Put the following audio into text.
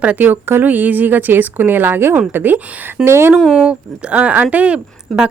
ప్రతి ఒక్కరు ఈజీగా చేసుకునేలాగే ఉంటుంది. నేను అంటే.